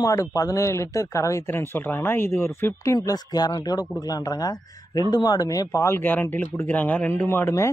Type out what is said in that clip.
மாடு 17 லிட்டர் கறவை திறன் சொல்கிறாங்கன்னா இது ஒரு 15+ கேரண்டியோடு கொடுக்கலான்றாங்க. ரெண்டு மாடுமே பால் கேரண்டியில் கொடுக்குறாங்க. ரெண்டு மாடுமே.